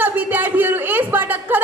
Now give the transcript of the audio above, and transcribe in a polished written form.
विद्यार्थीहरू यसबाट।